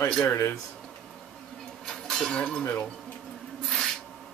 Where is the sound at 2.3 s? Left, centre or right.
Left.